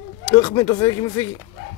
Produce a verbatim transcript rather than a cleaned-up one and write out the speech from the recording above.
Όχι, μην το φύγει, μην φύγει.